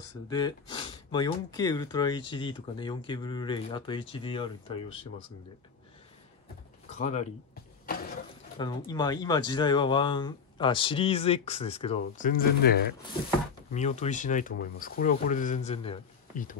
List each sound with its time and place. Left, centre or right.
0.3 s speech: centre
6.9 s speech: left
7.8 s a sound: left
8.5 s a man's voice: centre